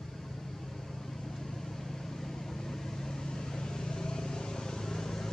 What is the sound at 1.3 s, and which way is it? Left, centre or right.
Vehicle, centre.